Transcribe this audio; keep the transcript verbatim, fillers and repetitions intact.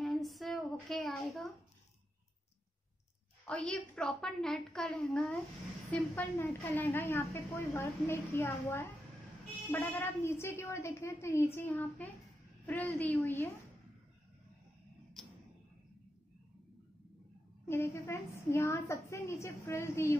Hands होके आएगा। और ये प्रॉपर नेट का लहंगा है, सिंपल नेट का लहंगा, यहाँ पे कोई वर्क नहीं किया हुआ है। बट अगर आप नीचे की ओर देखें तो नीचे यहाँ पे फ्रिल दी हुई है। ये देखिए फ्रेंड्स, यहाँ सबसे नीचे फ्रिल दी।